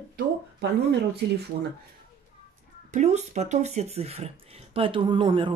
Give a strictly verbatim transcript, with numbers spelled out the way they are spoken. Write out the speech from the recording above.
То по номеру телефона. Плюс потом все цифры. По этому номеру.